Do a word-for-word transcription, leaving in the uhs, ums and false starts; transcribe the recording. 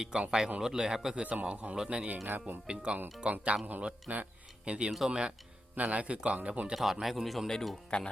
กล่องไฟของรถเลยครับก็คือสมองของรถนั่นเองนะครับผมเป็นกล่องกล่องจำของรถนะเห็นสีส้มไหมฮะนั่นแหละคือกล่องเดี๋ยวผมจะถอดมาให้คุณผู้ชมได้ดูกันนะ